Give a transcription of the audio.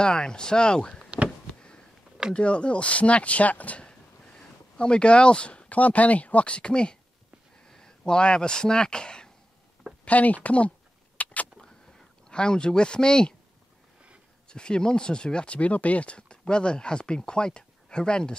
Time. So, and do a little snack chat. On we girls. Come on, Penny. Roxy, come here. While I have a snack. Penny, come on. Hounds are with me. It's a few months since we've actually been up here. The weather has been quite horrendous.